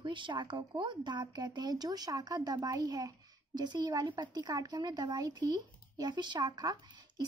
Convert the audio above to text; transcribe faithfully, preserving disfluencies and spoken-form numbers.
हुई शाखा को दाब कहते हैं। जो शाखा दबाई है, जैसे ये वाली पत्ती काट के हमने दबाई थी या फिर शाखा,